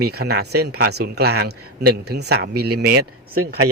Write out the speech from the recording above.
มีขนาดเส้นผ่าศูนย์กลาง 1-3 มิลลิเมตรซึ่งขย